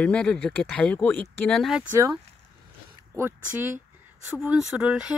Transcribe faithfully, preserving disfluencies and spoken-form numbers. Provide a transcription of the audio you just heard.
열매를 이렇게 달고 있기는 하죠. 꽃이 수분수를 해.